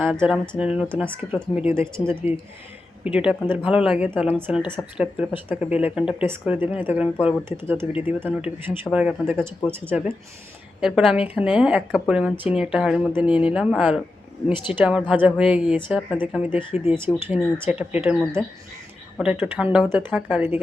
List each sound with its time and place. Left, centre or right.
0.0 s speech: centre
2.0 s speech: left
3.0 s speech: centre